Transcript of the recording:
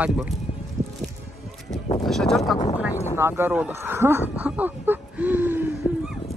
Свадьбы. Шатер как в Украине на огородах.